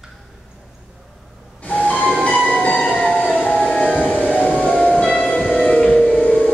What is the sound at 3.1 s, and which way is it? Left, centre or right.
Train, left.